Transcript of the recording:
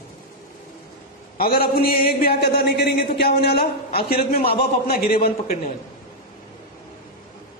अगर अपन ये एक भी हक अदा नहीं करेंगे तो क्या होने वाला? आखिरत में माँ बाप अपना गिरेबान पकड़ने वाले।